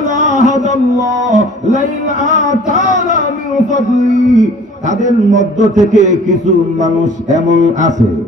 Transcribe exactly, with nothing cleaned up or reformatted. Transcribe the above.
তাদের মধ্য থেকে কিছু মানুষ এমন আছে।